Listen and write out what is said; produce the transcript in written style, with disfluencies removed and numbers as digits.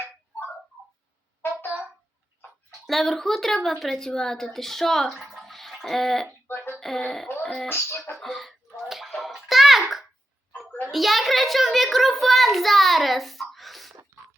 Наверху треба працювати. Ти що? Так! Я кричу в мікрофон зараз.